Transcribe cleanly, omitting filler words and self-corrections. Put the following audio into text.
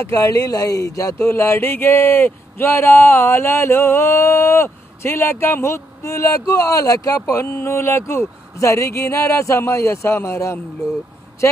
కళిలై జతులడిగే జ్వరాలలో చిలక ముద్దులకు అలక పొన్నులకు జరిగిన రసమయ సమరంలో.